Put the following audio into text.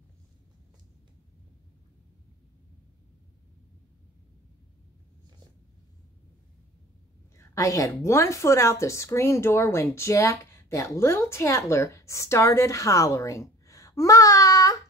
I had one foot out the screen door when Jack, that little tattler, started hollering. Ma!